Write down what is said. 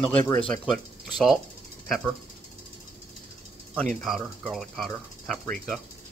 The liver is I put salt, pepper, onion powder, garlic powder, paprika.